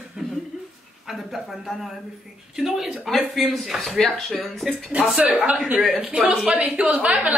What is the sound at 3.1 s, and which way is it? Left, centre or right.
Speech, centre.